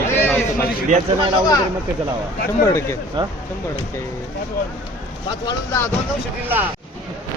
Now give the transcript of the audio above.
बियाचं नाही लावलं तरी मग त्याचं लावा. 100%. हा? 100%. 5 वाढून जा, 2 900.